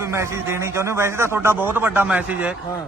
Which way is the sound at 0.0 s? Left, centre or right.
Centre.